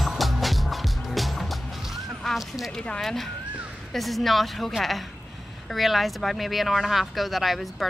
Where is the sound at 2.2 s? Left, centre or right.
Centre.